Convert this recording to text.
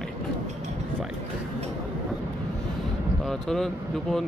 Fight. 저는 이번